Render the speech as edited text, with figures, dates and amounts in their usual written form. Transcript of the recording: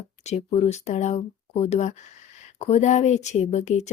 જે પુરુષ તળાવ ખોદાવે છે, બગીચા.